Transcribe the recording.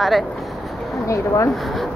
I need one.